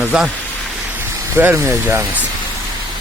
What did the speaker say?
Vermeyeceğiniz.